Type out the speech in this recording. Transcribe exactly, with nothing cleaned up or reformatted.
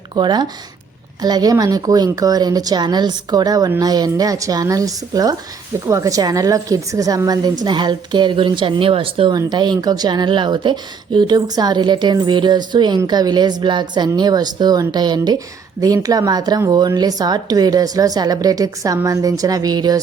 కూడా. అలాగే మనకు ఇంకో రెండు ఛానల్స్ కూడా ఉన్నాయండి. ఆ ఛానల్స్లో ఒక ఛానల్లో కిడ్స్కి సంబంధించిన హెల్త్ కేర్ గురించి అన్నీ వస్తూ ఉంటాయి. ఇంకొక ఛానల్లో అయితే యూట్యూబ్కి రిలేటెడ్ వీడియోస్, ఇంకా విలేజ్ బ్లాగ్స్ అన్నీ వస్తూ ఉంటాయండి. దీంట్లో మాత్రం ఓన్లీ షార్ట్ వీడియోస్లో సెలబ్రిటీకి సంబంధించిన వీడియోస్.